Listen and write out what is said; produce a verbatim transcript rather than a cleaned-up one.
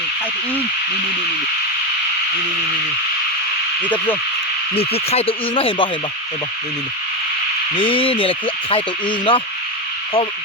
ไข่ตัวอึ่งนี่นี่นี่นี่นี่นี่นี่นี่นี่นี่ท่านผู้ชม นี่คือไข่ตัวอึ่งเนาะเห็นบ่เห็นบ่เห็นบ่นี่นี่นี่ นี่นี่แหละคือไข่ตัวอึ่งเนาะ พอ